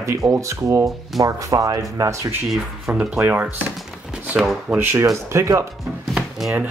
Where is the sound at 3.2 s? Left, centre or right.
Right.